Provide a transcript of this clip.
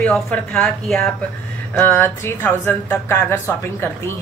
Offer था कि आप 3000 तक का अगर शॉपिंग करती।